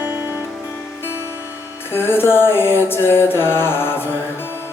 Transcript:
그대의 대답은.